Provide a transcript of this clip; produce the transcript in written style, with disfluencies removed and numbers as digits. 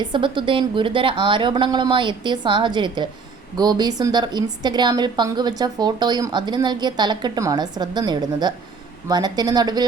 Elizabeth Udayan ഗുരുതര ആരോപണങ്ങളുമായി എത്തിയ സാഹചര്യത്തിൽ ഗോപി സുന്ദർ ഇൻസ്റ്റഗ്രാമിൽ പങ്കുവച്ച ഫോട്ടോയും അതിന് നൽകിയ തലക്കെട്ടുമാണ് ശ്രദ്ധ നേടുന്നത്. വനത്തിന് നടുവിൽ.